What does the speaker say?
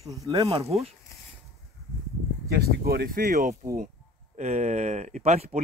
Στους λαίμαργους και στην κορυφή όπου υπάρχει πολύ